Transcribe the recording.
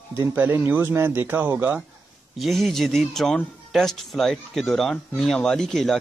दिन पहले न्यूज़ में देखा होगा, यही जदीद drone test flight के दौरान मियांवाली के इलाके।